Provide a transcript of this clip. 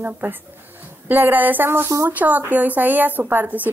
Bueno, pues le agradecemos mucho, tío Isaías, su participación.